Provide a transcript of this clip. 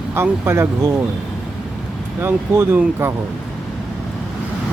Ang palaghol ng punong kahoy.